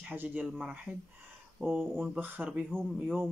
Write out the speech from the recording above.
حاجة ديال المراحيض ونبخر بهم يوم.